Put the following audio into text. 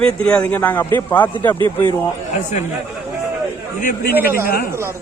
தெரியாதுங்க. நாங்க அப்படியே பார்த்துட்டு அப்படியே போயிருவோம். அது சரிங்க. இது எப்படின்னு கேட்டீங்கன்னா.